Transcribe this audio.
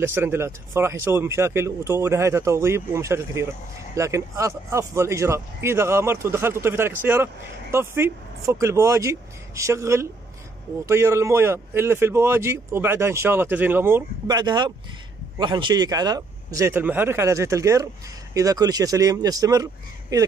السرندلات، فراح يسوي مشاكل ونهايتها توضيب ومشاكل كثيرة. لكن أفضل إجراء إذا غامرت ودخلت وطفيت عليك السيارة، طفي، فك البواجي، شغل وطير المويه اللي في البواجي، وبعدها ان شاء الله تزين الأمور. بعدها راح نشيك على زيت المحرك، على زيت الجير، إذا كل شيء سليم يستمر، إذا.